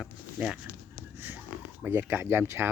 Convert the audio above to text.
เนี่ย บรรยากาศยามเช้า